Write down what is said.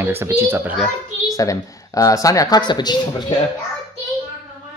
Kako se pečica prižge? Saj vem. Sanja, kako se pečica prižge?